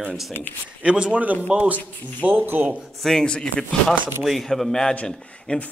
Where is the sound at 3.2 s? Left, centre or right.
Centre.